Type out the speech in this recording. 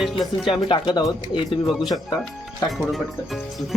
Paste लसूणची आम्ही टाकत आहोत, हे तुम्ही बघू शकता. टाक थोडं पटकन.